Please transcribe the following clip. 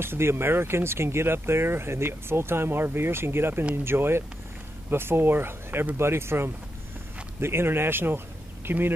Most of the Americans can get up there and the full-time RVers can get up and enjoy it before everybody from the international community.